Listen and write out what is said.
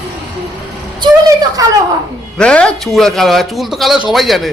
চুলই তো কালো হয়। হ্যাঁ, চুল আর কালো হয়, চুল তো কালো সবাই জানে।